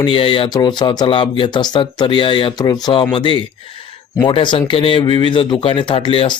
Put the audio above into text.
या यात्रोत्सवाचा लाभ घेत असतात. तर या यात्रोत्सवामध्ये मोठ्या संख्येने विविध दुकाने थाटली असतात.